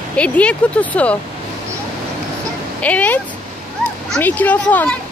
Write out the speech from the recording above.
Hediye kutusu. Evet. Mikrofon.